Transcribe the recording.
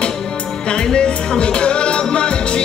Dinah is coming up.